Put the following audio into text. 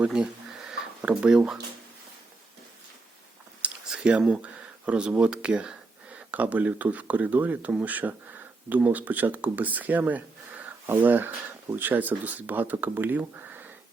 Сьогодні робив схему розводки кабелів тут в коридорі, тому що думав спочатку без схеми, але виходить досить багато кабелів.